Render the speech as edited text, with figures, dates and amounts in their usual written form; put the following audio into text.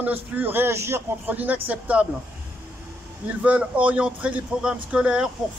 N'osent plus réagir contre l'inacceptable. Ils veulent orienter les programmes scolaires pour